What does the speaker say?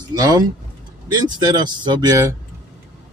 Znam, więc teraz sobie.